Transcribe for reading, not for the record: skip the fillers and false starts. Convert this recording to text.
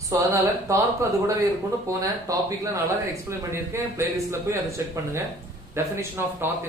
So அதனால dark அது கூடவே இருக்கும்னு போன டாபிக்ல நான் அழகா எக்ஸ்பிளைன் பண்ணியிருக்கேன். பிளேலிஸ்ட்ல போய் அதை செக் பண்ணுங்க. Definition of torque.